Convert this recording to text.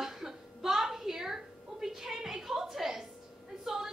Bob here became a cultist and sold.